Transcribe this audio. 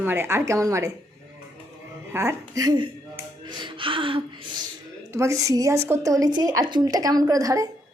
মারে আর কেমন মারে? আর তোমাকে সিরিয়াস করতে বলেছি। আর চুলটা কেমন করে ধরে?